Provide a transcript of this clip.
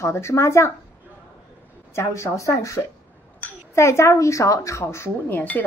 好的芝麻酱，加入一勺蒜水，再加入一勺炒熟碾碎的。